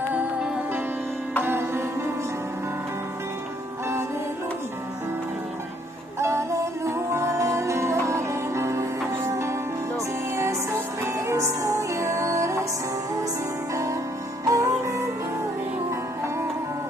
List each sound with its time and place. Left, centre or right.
0.1 s music: centre
6.1 s music: right
14.4 s music: right